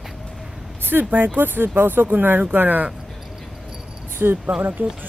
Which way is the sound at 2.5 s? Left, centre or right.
Right.